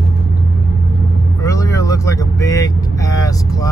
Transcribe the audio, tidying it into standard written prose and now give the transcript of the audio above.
Earlier it looked like a big ass cloud.